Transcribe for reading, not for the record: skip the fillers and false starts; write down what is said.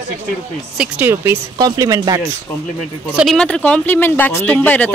60 rupees. 60 rupees compliment bags. Complimentary. So ನಿಮ್ಮ ಹತ್ರ compliment bags ತುಂಬ ಇರುತ್ತೆ.